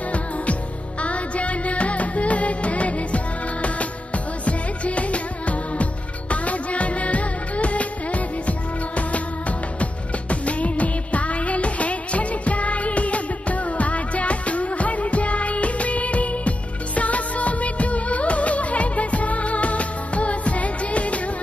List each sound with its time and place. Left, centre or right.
1.0 s music: left
10.3 s music: left